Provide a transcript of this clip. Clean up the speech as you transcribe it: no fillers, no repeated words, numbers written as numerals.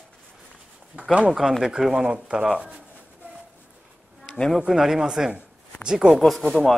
ガム噛んで車乗ったら眠くなりません。事故を起こすことも。